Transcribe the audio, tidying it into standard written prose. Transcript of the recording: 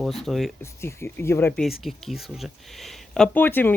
З тих європейських кіз уже. А потім.